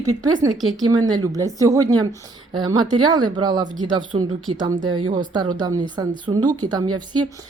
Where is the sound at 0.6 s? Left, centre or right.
Centre.